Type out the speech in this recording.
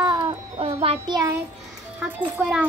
वाटी आहे, हा कुकर आहे.